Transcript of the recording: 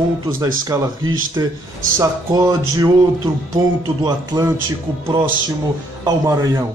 Pontos da escala Richter, sacode outro ponto do Atlântico próximo ao Maranhão.